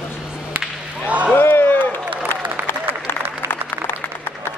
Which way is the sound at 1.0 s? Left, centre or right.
Right.